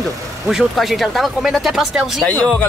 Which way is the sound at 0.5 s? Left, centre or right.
Centre.